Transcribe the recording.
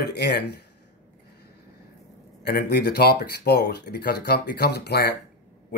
It in and then leave the top exposed, because it becomes a plant.